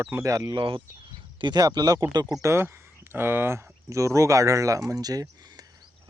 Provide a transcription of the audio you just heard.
प्लॉटमध्ये आलेलो आहोत. तिथे आपल्याला कुठं कुठं जो रोग आढळला म्हणजे.